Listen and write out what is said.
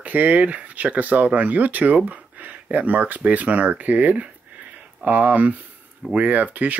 Arcade. Check us out on YouTube at Mark's Basement Arcade. We have t-shirts.